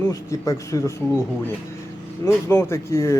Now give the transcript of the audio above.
Ну, типу як сир сулугуні. Ну, знов таки.